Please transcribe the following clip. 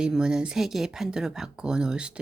임무는 세계의 판도를 바꾸어 놓을 수도.